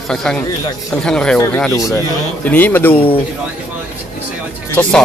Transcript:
ค่อนข้างเร็วน่าดูเลย ทีนี้มาดู ทดสอบ